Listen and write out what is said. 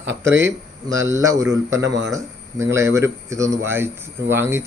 അത്രയും നല്ല ഒരു ഉൽപ്പന്നമാണ്. നിങ്ങളേവരും ഇതൊന്ന് വാങ്ങി.